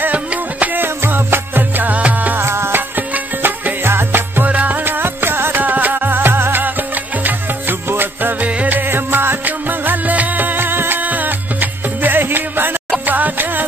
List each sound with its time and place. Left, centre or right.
0.0 s music: right
1.0 s music: right
2.3 s music: right
4.5 s music: right